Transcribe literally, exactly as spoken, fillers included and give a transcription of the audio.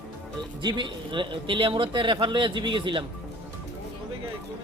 GB তেলিয়ামুড়াতে refer লইয়া GB গেছিলাম।